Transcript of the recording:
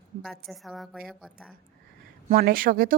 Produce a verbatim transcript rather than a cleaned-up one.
বাচ্চা ছাওয়া কয়া কথা, মনের শখে তো।